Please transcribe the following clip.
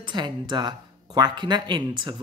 Tender, quacking at intervals.